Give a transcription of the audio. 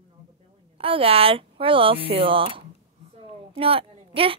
Oh god, we're low fuel. You know what?